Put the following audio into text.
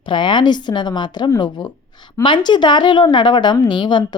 ప్రయాణిస్తున్నది మాత్రం నువ్వు. మంచి దారిలో నడవడం నీ వంతు.